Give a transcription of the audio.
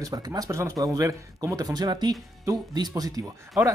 Para que más personas podamos ver cómo te funciona a ti tu dispositivo. Ahora,